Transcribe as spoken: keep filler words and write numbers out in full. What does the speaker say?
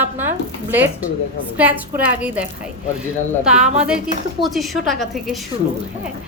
আপনার ব্লেড করে দেখাবো। স্ক্র্যাচ করে আগেই দেখাই। অরিজিনাল। তা আমাদের কিন্তু পঁচিশশো টাকা থেকে শুরু। শুরু, হ্যাঁ।